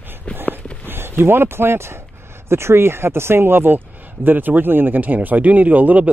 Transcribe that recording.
You want to plant the tree at the same level that it's originally in the container. So I do need to go a little bit